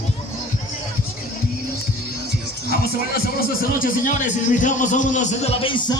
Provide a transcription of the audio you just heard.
Vamos a bailar sabroso esta noche, señores. Invitamos a uno de la pista.